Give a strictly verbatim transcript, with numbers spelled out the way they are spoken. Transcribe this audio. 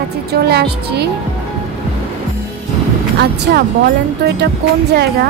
চলে আসছি। আচ্ছা বলেন তো এটা কোন জায়গা?